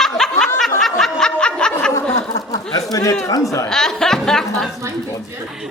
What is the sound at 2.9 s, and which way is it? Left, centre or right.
Speech, left.